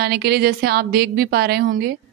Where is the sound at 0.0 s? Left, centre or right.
Right.